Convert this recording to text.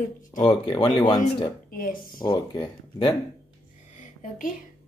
Okay, only one step. Yes. Okay, then? Okay.